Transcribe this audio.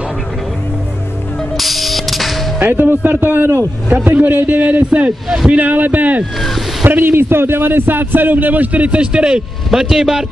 A je to odstartováno, kategorie 9-10, finále B, první místo 97 nebo 44, Matěj Bart.